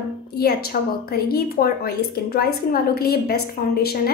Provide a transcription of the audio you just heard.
ये अच्छा वर्क करेगी for oily skin. Dry skin वालों के लिए बेस्ट फाउंडेशन है।